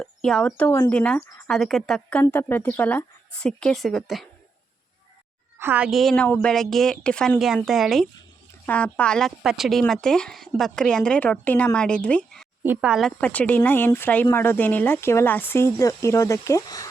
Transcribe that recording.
ಯಾವತ್ತೋ ಒಂದಿನ ಅದಕ್ಕೆ ತಕ್ಕಂಥ ಪ್ರತಿಫಲ ಸಿಕ್ಕೇ ಸಿಗುತ್ತೆ. ಹಾಗೆಯೇ ನಾವು ಬೆಳಗ್ಗೆ ಟಿಫನ್ಗೆ ಅಂತ ಹೇಳಿ ಪಾಲಕ್ ಪಚಡಿ ಮತ್ತು ಬಕ್ರಿ ಅಂದರೆ ರೊಟ್ಟಿನ ಮಾಡಿದ್ವಿ. ಈ ಪಾಲಕ್ ಪಚಡಿನ ಏನು ಫ್ರೈ ಮಾಡೋದೇನಿಲ್ಲ, ಕೇವಲ ಹಸಿದು ಇರೋದಕ್ಕೆ.